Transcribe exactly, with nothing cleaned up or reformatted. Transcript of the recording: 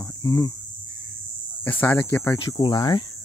Essa área aqui é particular.